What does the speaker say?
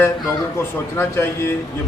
लोगों को सोचना चाहिए। ये।